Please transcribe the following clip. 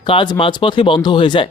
কাজ মাঝপথে বন্ধ হয়ে যায়।